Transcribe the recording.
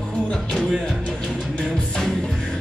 Ратує не усіх.